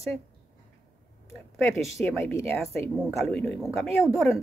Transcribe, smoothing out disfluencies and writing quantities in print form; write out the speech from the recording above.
Pepe știe mai bine, asta e munca lui, nu-i munca mea. Eu doar îmi